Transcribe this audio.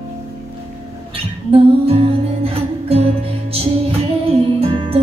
너는 한껏 취해 있던.